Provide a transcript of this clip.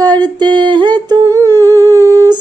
करते हैं तुम।